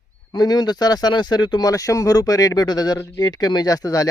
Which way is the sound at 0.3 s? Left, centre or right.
Left.